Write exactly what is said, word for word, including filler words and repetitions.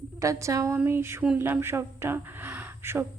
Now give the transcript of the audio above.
টা চাও আমি শুনলাম সবটা সব।